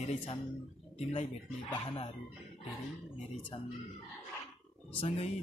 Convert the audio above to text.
धेरै छन्, तिमीलाई भेट्ने बहानाहरू धेरै धेरै छन्। सँगै।